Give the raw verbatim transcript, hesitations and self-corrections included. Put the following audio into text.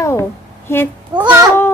เห็ดโค